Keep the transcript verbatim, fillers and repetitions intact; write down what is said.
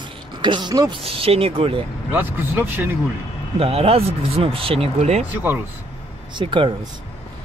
გრძნობს შენი გული? რას გრძნობს შენი გული? და რას გრძნობს შენი გული? სიყვარულს. სიყვარულს.